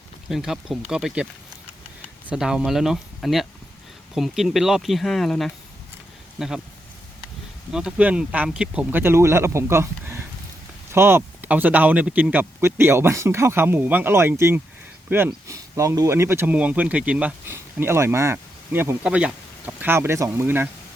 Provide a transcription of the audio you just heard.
เพื่อนครับผมก็ไปเก็บ สะเดามาแล้วเนาะอันเนี้ย ผมกินเป็นรอบที่5แล้ว นะครับ เนาะถ้าเพื่อนตามคลิปผมก็จะรู้แล้วแล้วผมก็ ชอบเอาสะเดาเนี่ยไปกินกับก๋วยเตี๋ยวบ้าง ข้าวขาหมูบ้างอร่อยจริงๆเพื่อนลองดูอันนี้ปลาชะมวงเพื่อนเคยกินปะอันนี้อร่อยมากเนี่ยผมก็ประหยัดกับข้าวไปได้2มื้อนะ